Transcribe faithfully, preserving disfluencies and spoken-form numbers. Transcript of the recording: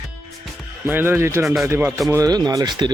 മഹീന്ദ്ര ജീറ്റോ രണ്ടായിരത്തി പത്തൊമ്പത് നാല് ലക്ഷത്തി.